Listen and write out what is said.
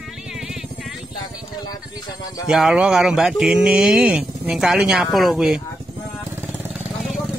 Kita ketemu lagi sama Mbak. Ya Allah, karo Mbak Dini ning kali nyapu lho kuwi.